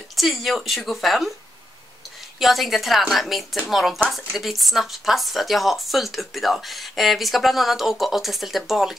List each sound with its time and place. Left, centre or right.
0.1 s speech: centre
2.3 s speech: centre